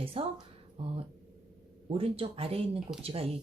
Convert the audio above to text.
그래서 오른쪽 아래에 있는 꼭지가 이